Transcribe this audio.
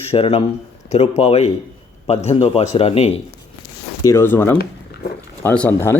శరణం. తిరుప్పావై 18వ పాశురాన్ని ఈరోజు మనం అనుసంధానం.